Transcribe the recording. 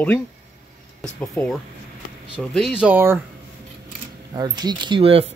This before. So these are our GQF